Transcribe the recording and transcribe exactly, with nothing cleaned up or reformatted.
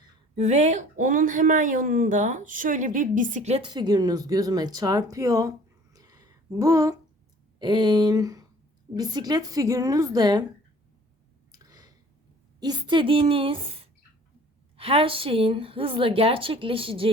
Ve onun hemen yanında şöyle bir bisiklet figürünüz gözüme çarpıyor. Bu e, bisiklet figürünüz de istediğiniz her şeyin hızla gerçekleşeceği.